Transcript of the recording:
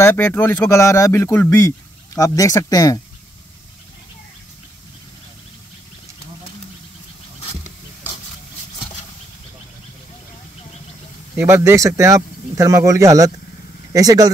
है पेट्रोल इसको गला रहा है बिल्कुल भी, आप देख सकते हैं। एक बार देख सकते हैं आप थर्माकोल की हालत, ऐसे गल।